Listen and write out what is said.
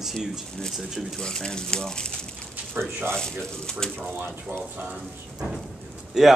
It's huge, and it's a tribute to our fans as well. Pretty shocked to get to the free throw line 12 times. Yeah.